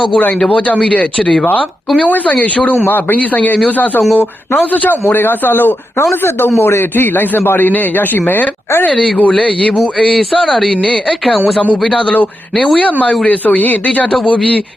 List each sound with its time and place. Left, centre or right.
0.4 s speech: left
2.0 s speech: left
2.8 s speech: left
4.7 s a man's voice: left
6.6 s a man's voice: left
7.7 s speech: left
9.8 s speech: centre
12.0 s speech: left